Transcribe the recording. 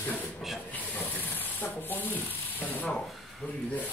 さあ、ここに穴をドリルで。